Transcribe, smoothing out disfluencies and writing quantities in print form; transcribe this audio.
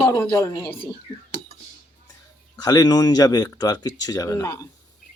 গরম জল নিয়েছি। খালি নুন যাবে একটু, আর কিচ্ছু যাবে না। না।